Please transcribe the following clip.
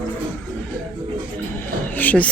Щось.